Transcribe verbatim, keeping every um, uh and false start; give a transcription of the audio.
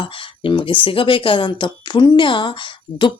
ನಿಮಗೆ ಸಿಗಬೇಕಾದಂಥ ಪುಣ್ಯ ದುಪ್ಪ.